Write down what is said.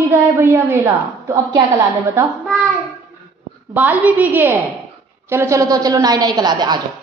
भीगा है भैया मेरा, तो अब क्या कला दे बताओ? बाल भी भीगे हैं। चलो चलो तो चलो नाई नाई कला दे, आ जाओ।